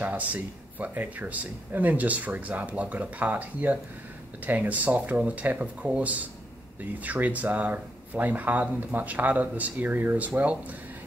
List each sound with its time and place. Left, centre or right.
0.0 s speech: right